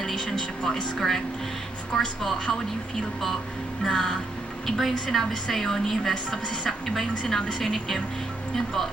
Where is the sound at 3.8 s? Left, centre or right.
Centre.